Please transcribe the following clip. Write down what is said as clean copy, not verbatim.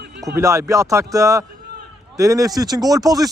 Kubilay bir atakta. Derin FC için gol pozisyonu.